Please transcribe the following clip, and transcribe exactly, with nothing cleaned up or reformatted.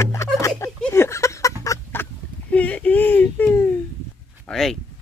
Okay.